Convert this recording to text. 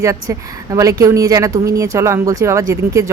যাচ্ছে, বলে কেউ নিয়ে যায় না, তুমি নিয়ে চলো। আমি বলছি বাবা যেদিনকে।